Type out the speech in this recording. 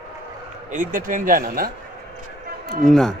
এদিক দিয়ে ট্রেন যায় না, না? না।